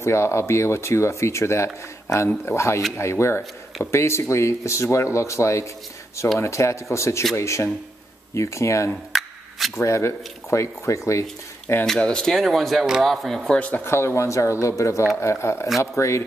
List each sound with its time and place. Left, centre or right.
0.0 s speech: left
9.1 s a sound: centre
9.8 s speech: left
11.8 s speech: centre
13.6 s speech: left
13.8 s speech: left